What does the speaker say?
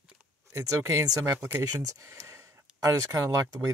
It's okay in some applications. I just kind of like the way